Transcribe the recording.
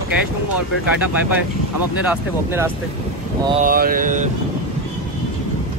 Cash दूंगा और फिर tata bye bye, हम अपने रास्ते वो अपने रास्ते। और।